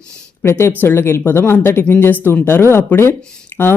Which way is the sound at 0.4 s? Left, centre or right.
Left.